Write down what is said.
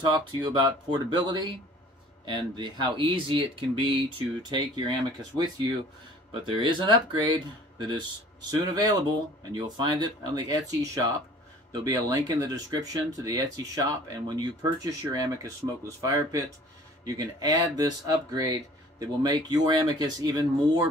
Talk to you about portability and how easy it can be to take your Amicus with you, but there is an upgrade that is soon available, and you'll find it on the Etsy shop. There'll be a link in the description to the Etsy shop, and when you purchase your Amicus Smokeless Firepit, you can add this upgrade that will make your Amicus even more